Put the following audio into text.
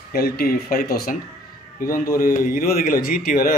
LT 5000. இது வந்து ஒரு 20 கிலோ GT வரை.